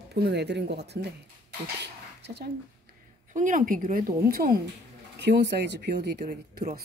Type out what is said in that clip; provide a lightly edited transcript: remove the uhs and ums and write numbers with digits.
보는 애들인 것 같은데, 여기 짜잔. 손이랑 비교를 해도 엄청 귀여운 사이즈 beardie들이 들어왔어요.